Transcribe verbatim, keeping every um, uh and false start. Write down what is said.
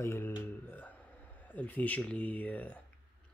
هاي الفيش اللي.